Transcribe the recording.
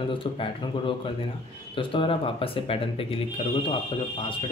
दोस्तों पैटर्न को लॉक कर देना। दोस्तों अगर आप वापस से पैटर्न पे क्लिक करोगे तो आपका जो पासवर्ड।